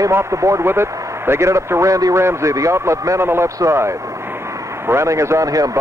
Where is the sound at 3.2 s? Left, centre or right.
Right.